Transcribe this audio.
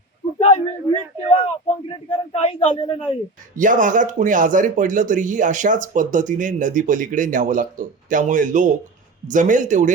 कुठं वीट किंवा कॉन्क्रीटीकरण काही झालेलं नाही. या भागात कुणी आजारी पडलं तरीही अशाच पद्धतीने नदीपलीकडे न्यावं लागतं. त्यामुळे लोक जमेल तेवढे.